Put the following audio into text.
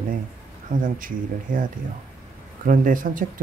항상 주의를 해야 돼요. 그런데 산책.